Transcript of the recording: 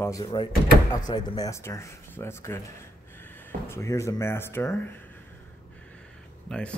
Closet right outside the master, so that's good. So here's the master. Nice.